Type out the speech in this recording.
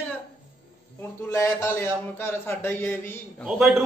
ہن توں لے تاں لیا، ہن گھر ساڈا ہی ہے وی۔ اوہ بیڈروم۔